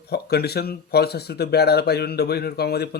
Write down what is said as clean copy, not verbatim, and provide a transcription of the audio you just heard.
Condition false असेल तर bad आलं पाहिजे, डबल इन्व्हर्टेड कॉमामध्ये पण.